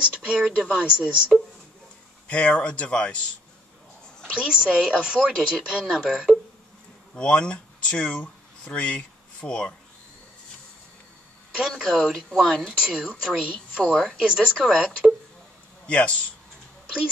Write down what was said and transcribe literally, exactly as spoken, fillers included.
Paired devices. Pair a device. Please say a four-digit PIN number. One, two, three, four. PIN code one two three four. Is this correct? Yes. Please.